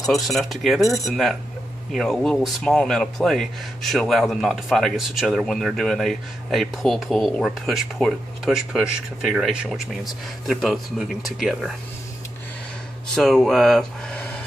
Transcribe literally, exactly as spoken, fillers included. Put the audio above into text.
Close enough together, then that, you know, a little small amount of play should allow them not to fight against each other when they're doing a, a pull-pull or a push-push push-push configuration, which means they're both moving together. So uh,